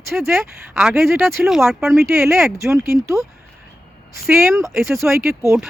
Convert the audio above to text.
যে আগে যেটা ছিল, ওয়ার্ক পারমিটে এলে একজন কিন্তু সেম এসএসওয়াইকে কোড।